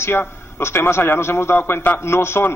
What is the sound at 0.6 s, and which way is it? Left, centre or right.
A man's voice, left.